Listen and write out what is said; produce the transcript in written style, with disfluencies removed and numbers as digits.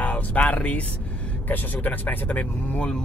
Els barris, que això ha sigut una experiència també molt,